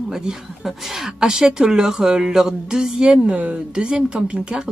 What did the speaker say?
On va dire, achètent leur deuxième camping-car.